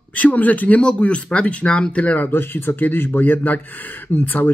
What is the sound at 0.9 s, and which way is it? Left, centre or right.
Speech, left.